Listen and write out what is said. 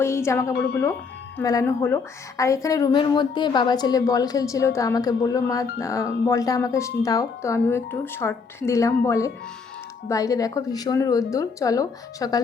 ওই জামা কাপড়গুলো মেলানো হলো। আর এখানে রুমের মধ্যে বাবা ছেলে বল খেলছিল, তো আমাকে বললো মা বলটা আমাকে দাও, তো আমিও একটু শর্ট দিলাম বলে। বাইরে দেখো ভীষণ রোদ্দুর। চলো সকাল।